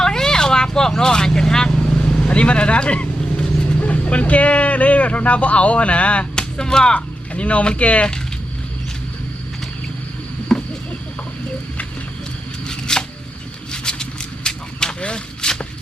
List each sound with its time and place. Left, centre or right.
0.0 s vehicle: centre; by 3.1 s left
3.8 s speech: left
6.3 s speech: centre; by 8.0 s left
10.5 s a sound: centre
12.6 s shuffling cards: centre
13.7 s a sound: centre